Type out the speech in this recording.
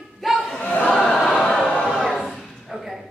Go! Yes. Okay.